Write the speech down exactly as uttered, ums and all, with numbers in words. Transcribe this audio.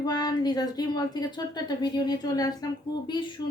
One Liza's dream world থেকে ছোট্ট একটা ভিডিও নিয়ে চলে আসলাম। খুবই সুন্দর।